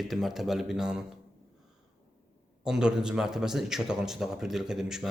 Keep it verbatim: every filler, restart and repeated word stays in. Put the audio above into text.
yeddi mərtəbəli binanın on dördüncü mərtəbəsində iki otaqdan üç otağa perdelka edilmiş.